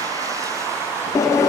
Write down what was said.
(no speech)